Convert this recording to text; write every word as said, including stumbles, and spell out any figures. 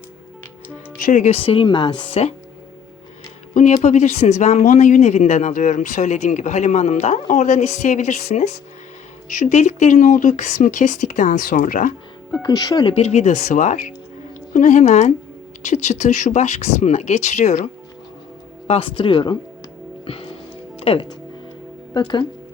Şöyle göstereyim ben size. Bunu yapabilirsiniz. Ben Mona Yün Evi'nden alıyorum, söylediğim gibi Halime Hanım'dan. Oradan isteyebilirsiniz. Şu deliklerin olduğu kısmı kestikten sonra bakın şöyle bir vidası var. Bunu hemen çıt çıtın şu baş kısmına geçiriyorum. Bastırıyorum. Evet. Bakın.